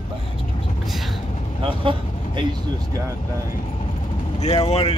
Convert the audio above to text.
Bastards. He's just goddamn. Yeah, what it